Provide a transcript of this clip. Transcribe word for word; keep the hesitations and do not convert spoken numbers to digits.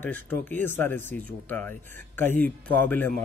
Stroke, ये सारे चीज होता है। कहीं प्रॉब्लम।